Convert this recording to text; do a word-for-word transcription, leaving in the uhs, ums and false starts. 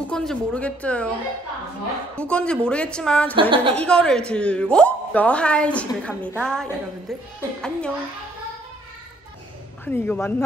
누구 건지 모르겠어요. 누구 건지 모르겠지만 저희는 이거를 들고 러하의 집을 갑니다. 여러분들 안녕. 아니 이거 맞나?